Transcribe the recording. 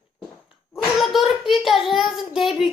Google'da Doruk Büyükerşen yazın, D büyük.